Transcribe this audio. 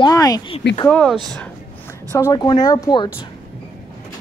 Why? Because sounds like we're in an airport.